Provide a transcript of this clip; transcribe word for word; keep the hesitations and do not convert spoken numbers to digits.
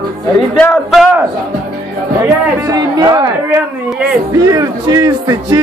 Ребята! Эксперимент! Есть! Спирт чистый, чистый.